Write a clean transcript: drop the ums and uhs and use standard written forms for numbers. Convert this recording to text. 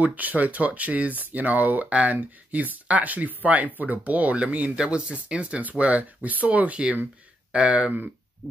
Good touches, you know, and he's actually fighting for the ball. I mean, there was this instance where we saw him